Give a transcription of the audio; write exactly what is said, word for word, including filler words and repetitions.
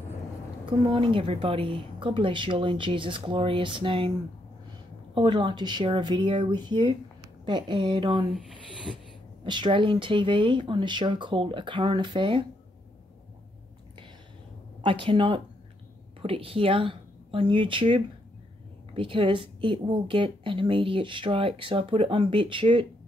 Good morning, everybody. God bless you all in Jesus' glorious name. I would like to share a video with you that aired on Australian T V on a show called A Current Affair. I cannot put it here on YouTube because it will get an immediate strike, so I put it on BitChute.